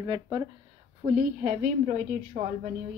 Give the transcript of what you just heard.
Velvet पर fully heavy embroidered shawl बनी हुई।